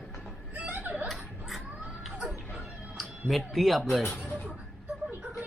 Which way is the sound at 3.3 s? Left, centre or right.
Centre.